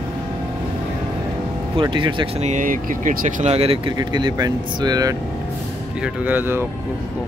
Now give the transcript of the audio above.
पूरा T shirt section ही है। ये क्रिकेट सेक्शन आ गया, क्रिकेट के लिए पैंट्स वगैरह, टी शर्ट वगैरह जो आपको।